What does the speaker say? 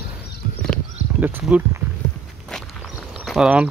That's good. और on.